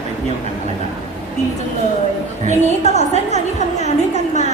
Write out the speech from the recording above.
ไปเที่ยวกันอะไรแบบนี้ ดีจังเลย อย่างนี้ตลอดเส้นทางที่ทำงานด้วยกันมา